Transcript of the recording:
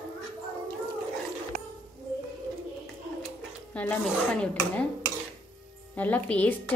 நல்லா மிக்ஸ் பண்ணி விட்டுருங்க. நல்லா பேஸ்ட்.